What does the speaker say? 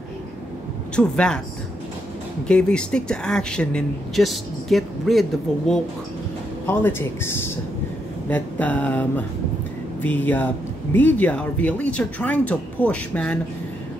To that. Okay, they stick to action and just get rid of the woke politics that the media or the elites are trying to push, man.